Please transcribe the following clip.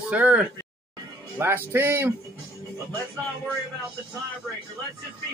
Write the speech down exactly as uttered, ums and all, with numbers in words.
Sir. Last team. But let's not worry about the tiebreaker. Let's just be